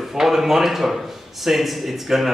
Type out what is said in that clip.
For the monitor, since it's gonna